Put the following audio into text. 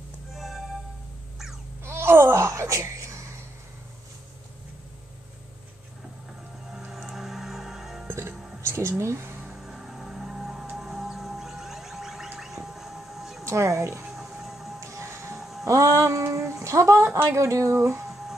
Oh, okay. Excuse me. Alrighty. How about I go do...